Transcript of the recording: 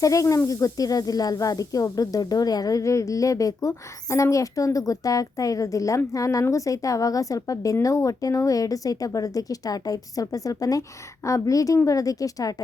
ಸರಿಯಾಗಿ ನಮಗೆ ಗೊತ್ತಿರೋದಿಲ್ಲ ಅಲ್ವಾ, ಅದಕ್ಕೆ ಒಬ್ಬರು ದೊಡ್ಡವರು ಯಾರಾದರೂ ಇರಲೇಬೇಕು. ನಮಗೆ ಅಷ್ಟೊಂದು ಗೊತ್ತಾಗ್ತಾ ಇರೋದಿಲ್ಲ. ನನಗೂ ಸಹಿತ ಆವಾಗ ಸ್ವಲ್ಪ ಬೆನ್ನೋವು, ಹೊಟ್ಟೆ ನೋವು ಎರಡು ಸಹಿತ ಬರೋದಕ್ಕೆ ಸ್ಟಾರ್ಟ್ ಆಯಿತು. ಸ್ವಲ್ಪ ಸ್ವಲ್ಪನೇ ಬ್ಲೀಡಿಂಗ್ ಬರೋದಕ್ಕೆ ಸ್ಟಾರ್ಟ್.